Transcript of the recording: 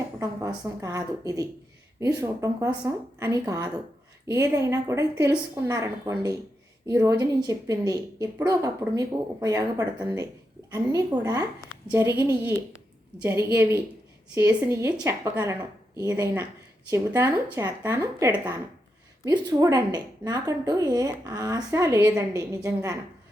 చెప్పడం కోసం కాదు ఇది, మీరు చూడటం కోసం అని కాదు. ఏదైనా కూడా తెలుసుకున్నారనుకోండి, ఈరోజు నేను చెప్పింది ఎప్పుడో ఒకప్పుడు మీకు ఉపయోగపడుతుంది. అన్నీ కూడా జరిగినవి, జరిగేవి, చేసినవి చెప్పగలను. ఏదైనా చెబుతాను, చేస్తాను, పెడతాను. మీరు చూడండి. నాకంటూ ఏ ఆశ లేదండి నిజంగాను.